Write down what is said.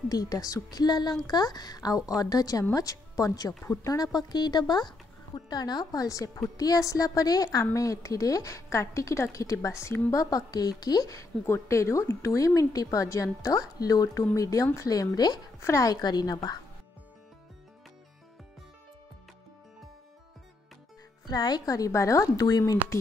2ଟା ଶୁଖିଲା ଲଙ୍କା ଆଉ ଅଧ ଚାମଚ ପଞ୍ଚ ଫୁଟଣ ପକାଇଦେବା। ଫୁଟଣ ଭଲସେ ଫୁଟି ଆସିଲା ପରେ ଆମେ ଏଥିରେ କାଟିକି ରଖିଥିବା ଶିମ୍ବ ପକେଇକି 1ରୁ 2 ମିନିଟ୍ ପର୍ଯ୍ୟନ୍ତ ଲୋ ଟୁ ମିଡ଼ିୟମ୍ ଫ୍ଲେମ୍ରେ ଫ୍ରାଏ କରିନେବା। ଫ୍ରାଏ କରିବାର 2 ମିନିଟ୍।